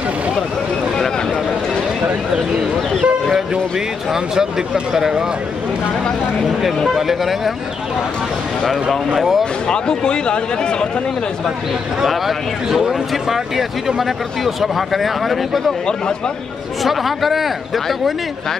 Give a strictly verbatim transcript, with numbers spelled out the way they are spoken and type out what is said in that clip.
उत्तराखंड। जो भी सांसद दिक्कत करेगा उनके मुँह काले करेंगे हम। गाँव में। और आपको कोई राजनीतिक समर्थन नहीं मिला इस बात के लिए? कौन सी पार्टी ऐसी जो मना करती हो, सब हाँ करें हमारे मुंह पे तो। और भाजपा सब हाँ करें जब तक कोई नहीं।